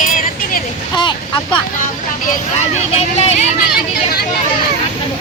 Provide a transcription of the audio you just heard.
అక్క.